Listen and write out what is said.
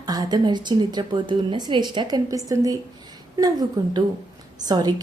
ఆదమరిచి నిద్రపోతూ ఉన్న శ్రేష్ఠ కనిపిస్తుంది. నవ్వుకుంటూ సారీ.